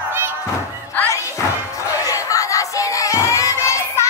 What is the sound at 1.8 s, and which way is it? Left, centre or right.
Music, left.